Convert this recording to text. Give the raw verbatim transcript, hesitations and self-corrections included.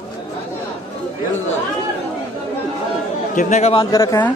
कितने का बांध कर रखे हैं?